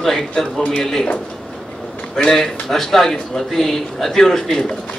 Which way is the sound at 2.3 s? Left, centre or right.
Centre.